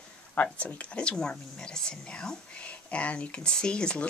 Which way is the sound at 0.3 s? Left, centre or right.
Left.